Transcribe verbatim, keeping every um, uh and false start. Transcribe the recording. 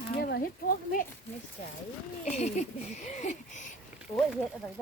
เนี่ยว่าเฮ็ดพวกแม่ไม่ใช่ โอ้ยเฮ็ดอะไร.